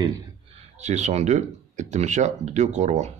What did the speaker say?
602 تمشى ب deux courroies.